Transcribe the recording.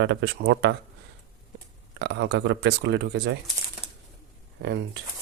এটা বেশ মোটা, হালকা করে প্রেস করলে ঢুকে যায়। অ্যান্ড